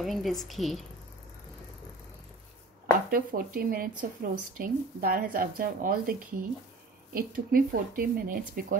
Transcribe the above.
This ghee. After 40 minutes of roasting, dal has absorbed all the ghee. It took me 40 minutes because